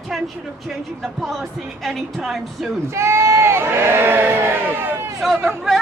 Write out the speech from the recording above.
Intention of changing the policy anytime soon. So the